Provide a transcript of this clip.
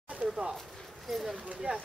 Teatherball. Yes.